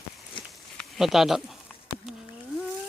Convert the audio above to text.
ไม่ตายดอก